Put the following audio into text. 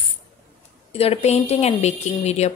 இதோட painting and packing video.